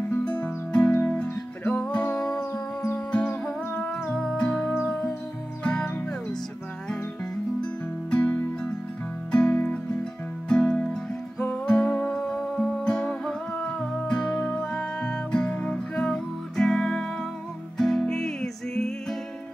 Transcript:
But oh, I will survive. Oh, I won't go down easy.